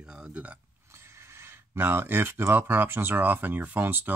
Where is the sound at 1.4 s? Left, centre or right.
Right.